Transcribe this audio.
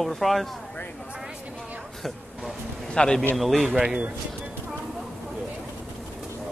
Over the fries? That's how they be in the league right here.